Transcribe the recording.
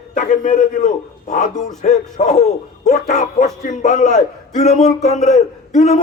তাকে মেরে দিল। ভাদু শেখ সহ গোটা পশ্চিম বাংলায় তৃণমূল কংগ্রেস, তৃণমূল।